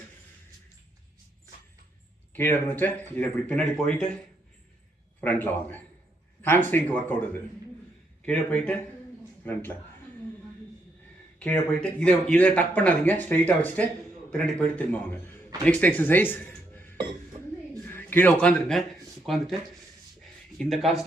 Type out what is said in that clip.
கீழே இருந்துட்டு இதை இப்படி பின்னாடி போயிட்டு ஃப்ரண்ட்டில் வாங்க. ஹாம்ஸ்ட்ரிங்க்கு ஒர்க் அவுட் இது. கீழே போயிட்டு ஃப்ரண்ட்டில், கீழே போயிட்டு இதை டக் பண்ணாதீங்க, ஸ்ட்ரைட்டாக வச்சுட்டு பின்னாடி போயிட்டு திரும்ப வாங்க. நெக்ஸ்ட் எக்ஸசைஸ், கீழே உட்காந்துருங்க. உட்காந்துட்டு இந்த கால்.